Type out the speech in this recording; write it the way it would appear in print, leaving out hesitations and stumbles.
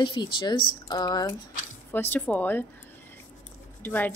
Features. First of all, divide.